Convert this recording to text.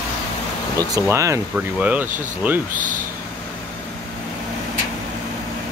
It looks aligned pretty well. It's just loose.